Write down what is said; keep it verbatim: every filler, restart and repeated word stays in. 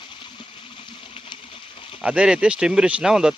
ಅದೇ ರೀತಿ ಸ್ಟಿಮ್ರಿಚ್ನ ಒಂದು.